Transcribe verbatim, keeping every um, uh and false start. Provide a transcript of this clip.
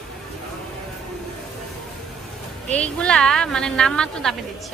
এইগুলা মানে নামমাত্র দামে দিচ্ছে।